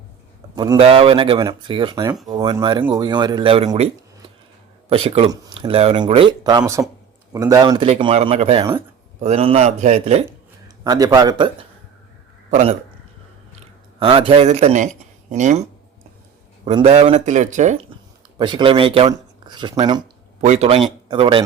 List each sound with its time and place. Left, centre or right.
0.5 s speech: centre
10.8 s a man's voice: centre
16.6 s speech: right
20.4 s speech: right